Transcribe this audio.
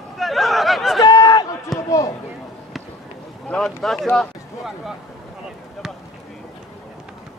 Stand! To the ball. Done, back up.